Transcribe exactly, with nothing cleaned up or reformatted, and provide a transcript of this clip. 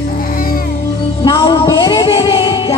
ನಾವು ಬೇರೆ ಬೇರೆ.